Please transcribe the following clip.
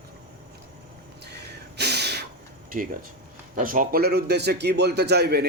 ঠিক আছে, তা সকলের উদ্দেশ্যে কি বলতে চাইবেন?